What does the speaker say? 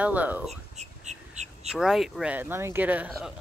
Yellow, bright red. Let me get a